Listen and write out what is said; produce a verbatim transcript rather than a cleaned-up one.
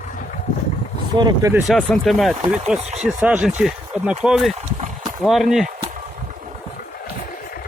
сорок-п'ятдесят сантиметрів. І то всі саджанці однакові, гарні.